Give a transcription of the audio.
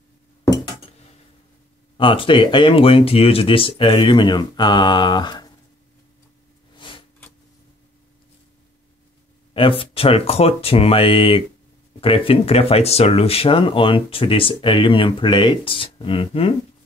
Today I am going to use this aluminum. After coating my graphite solution onto this aluminum plate.